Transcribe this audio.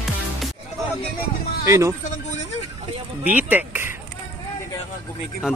Ayun oh. BTEC.